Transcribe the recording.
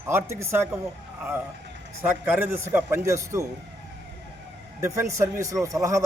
ఆర్థిక శాఖ కార్యదర్శిగా పనిచేస్తూ డిఫెన్స్ సర్వీస్లో సలహాదారు.